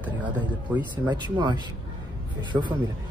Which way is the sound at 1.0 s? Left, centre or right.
Centre.